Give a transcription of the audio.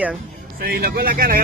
Se dislocó la cara.